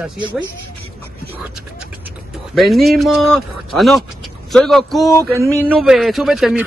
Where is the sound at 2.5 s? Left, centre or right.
Centre.